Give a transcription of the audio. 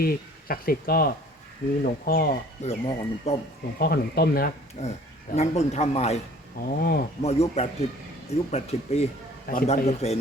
ศักดิ์สิทธิ์ก็มีหลวงพ่อ หลวงพ่อขนมต้ม หลวงพ่อขนมต้มนะครับ เออนั้นเพิ่งทำใหม่ อ๋อ เมื่ออายุ80อายุ80 ปีตอนนั้นเกษตร